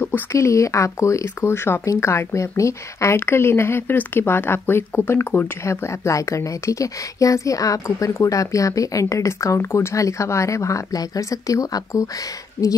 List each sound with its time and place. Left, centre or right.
0.3 s speech: left
5.6 s a woman's voice: left